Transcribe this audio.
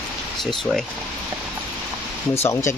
สวยๆ มือสองจาก